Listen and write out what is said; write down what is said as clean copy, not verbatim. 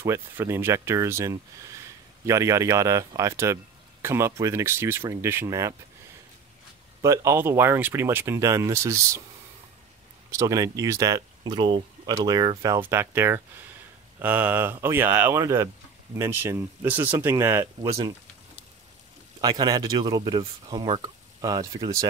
Width for the injectors and yada yada yada. I have to come up with an excuse for an ignition map. But all the wiring's pretty much been done. This is still going to use that little idle air valve back there. Oh yeah, I wanted to mention, this is something that wasn't, I kind of had to do a little bit of homework to figure this out.